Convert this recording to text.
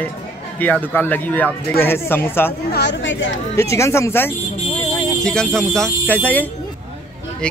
की यहाँ दुकान लगी हुई है, आप देख रहे हैं समोसा। ये चिकन समोसा है, चिकन समोसा कैसा है ये?